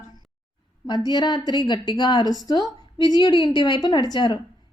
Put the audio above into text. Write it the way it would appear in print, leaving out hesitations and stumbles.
మధ్యరాత్రి గట్టిగా అరుస్తూ విజయుడి ఇంటి వైపు నడిచారు.